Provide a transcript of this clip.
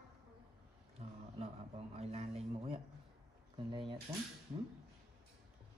ណ៎អាបងឲ្យឡានលេងមួយ កូនលេងអត់ចឹង?